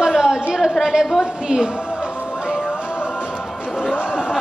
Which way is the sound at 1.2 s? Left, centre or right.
Right.